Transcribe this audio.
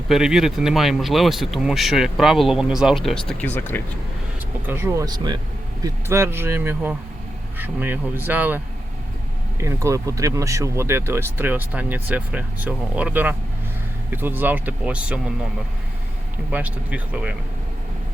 Перевірити немає можливості, тому що, як правило, вони завжди ось такі закриті. Покажу, ось ми підтверджуємо його, що ми його взяли. Інколи потрібно ще вводити ось три останні цифри цього ордера. І тут завжди по ось цьому номеру. Як бачите, 2 хвилини.